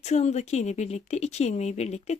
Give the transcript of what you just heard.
Tığımdaki ile birlikte iki ilmeği birlikte.